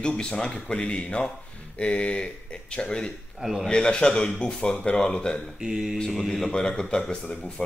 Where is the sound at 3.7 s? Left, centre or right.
Centre.